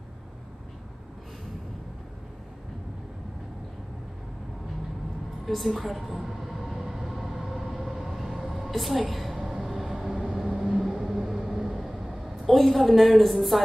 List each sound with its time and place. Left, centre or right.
5.4 s a woman's voice: centre
5.9 s train: centre
9.1 s a sound: centre
10.1 s vehicle: centre
10.7 s vehicle: centre
12.4 s a woman's voice: centre